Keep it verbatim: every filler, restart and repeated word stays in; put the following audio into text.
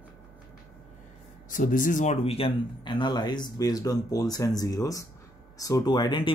So this is what we can analyze based on poles and zeros. So to identify